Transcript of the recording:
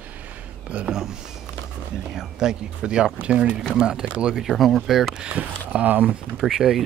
But anyhow, thank you for the opportunity to come out and take a look at your home repairs. Appreciate.